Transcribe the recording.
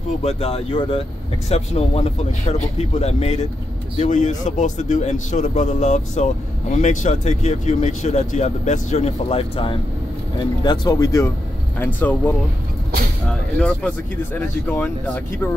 But you're the exceptional, wonderful, incredible people that made it, did what you're supposed to do, and show the brother love. So I'm gonna make sure I take care of you, make sure that you have the best journey of a lifetime. And that's what we do. And so in order for us to keep this energy going, keep it.